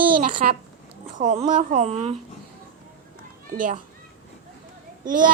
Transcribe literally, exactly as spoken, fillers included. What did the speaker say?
นี่นะครับ ผมเมื่อผม เดี๋ยว เลื่อน